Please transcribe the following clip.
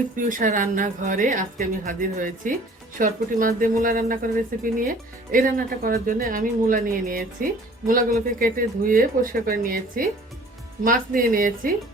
পিউষা রান্নাঘরে আজকে আমি হাজির হয়েছি সরপুঁটি মাছ দিয়ে মূলা রান্না করার রেসিপি নিয়ে। এই রান্নাটা করার জন্য আমি মূলা নিয়ে নিয়েছি, মূলাগুলোকে কেটে ধুয়ে পরিষ্কার করে নিয়েছি, মাছ নিয়ে নিয়েছি।